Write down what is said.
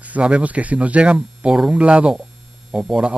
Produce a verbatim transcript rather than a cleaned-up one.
Sabemos que si nos llegan por un lado o por